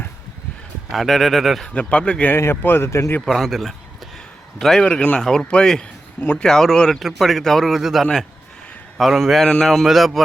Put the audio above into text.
அடடடட, இந்த பப்ளிக்கு எப்போ இது தெரிஞ்சுக்க போகிறாங்க தெரியல. டிரைவருக்குண்ணா அவர் போய் முடிச்சு அவர் ஒரு ட்ரிப் அடிக்கிறது அவருக்கு இது தானே. அவர் வேணும்னா மெதுவாக.